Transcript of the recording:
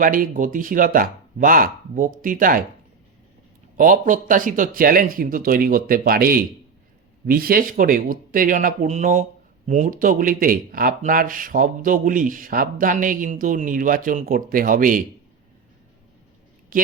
পারিবারিক গতিশীলতা বা বক্তৃতায় অপ্রত্যাশিত চ্যালেঞ্জ কিন্তু তৈরি করতে পারে। বিশেষ করে উত্তেজনাপূর্ণ মুহূর্তগুলিতে আপনার শব্দগুলি সাবধানে কিন্তু নির্বাচন করতে হবে।